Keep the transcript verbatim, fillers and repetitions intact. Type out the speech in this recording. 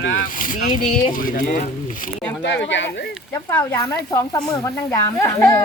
ดีดี จะเฝ้ายามได้สองสามมือคนตั้งยามสาม